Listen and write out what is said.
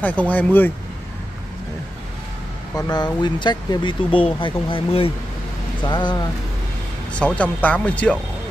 2020. Con Wildtrak Biturbo 2020 giá 680 triệu.